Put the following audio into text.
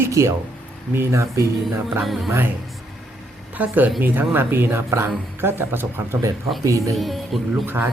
ที่เกี่ยวมีนาปีนาปรังหรือไม่ ถ้าเกิดมีทั้งนาปีนาปรังก็จะประสบความสำเร็จเพราะปีหนึ่งคุณลูกค้า